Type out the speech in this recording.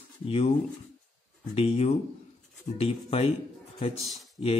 U du d pi H.